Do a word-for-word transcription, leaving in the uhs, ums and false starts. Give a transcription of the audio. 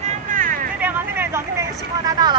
那边往那边走，那边有星光大道了。